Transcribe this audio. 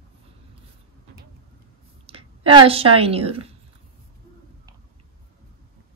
Ve aşağı iniyorum.